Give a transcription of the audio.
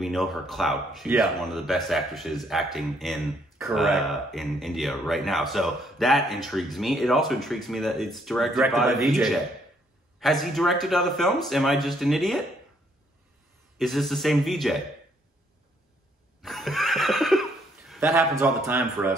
We know her clout. She's one of the best actresses acting in India right now. So that intrigues me. It also intrigues me that it's directed by Vijay. Has he directed other films? Am I just an idiot? Is this the same Vijay? That happens all the time for us.